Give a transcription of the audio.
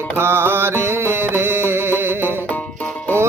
ঘরে রে। ও।